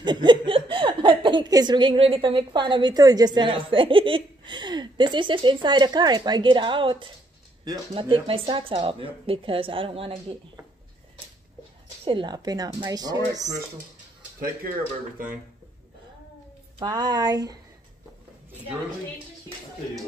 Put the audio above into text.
I think he's getting ready to make fun of me too, just to not say. This is just inside the car. If I get out, I'm gonna take my socks off because I don't want to get. She lapping up my shoes. All right, Crystal. Take care of everything. Bye. Drew, I tell you.